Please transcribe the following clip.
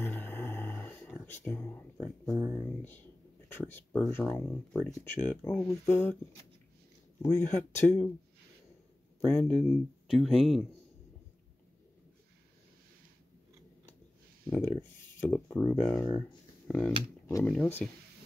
Mark Stone, Brent Burns, Patrice Bergeron, Brady Tkachuk. Oh, we fuck. We got two. Brandon Duhaime. Another Philipp Grubauer. And then Roman Josi.